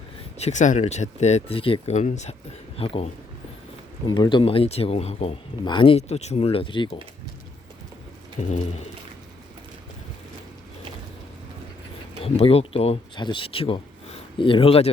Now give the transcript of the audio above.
식사를 제때 드시게끔 하고 물도 많이 제공하고 많이 또 주물러 드리고 목욕도 자주 시키고 여러 가지.